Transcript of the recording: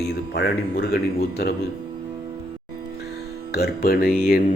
இது பழனி முருகனின் உத்தரவு. கற்பனை.